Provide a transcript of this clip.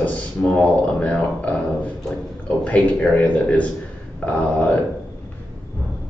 A small amount of like opaque area that is.